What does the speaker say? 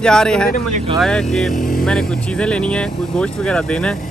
जा रहे हैं। ने मुझे कहा है कि मैंने कुछ चीज़ें लेनी है, कोई गोश्त वगैरह देना है।